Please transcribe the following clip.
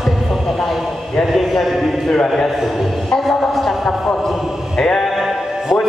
From the Bible. Yɛnkenkan biribi mfiri Awurade asɛm mu. Exodus chapter 14. Ɛyɛ Mose.